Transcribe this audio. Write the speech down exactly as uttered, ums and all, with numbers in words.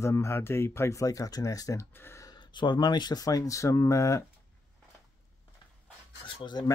Them had a pied flycatcher nest in. So I've managed to find some, uh, I suppose they're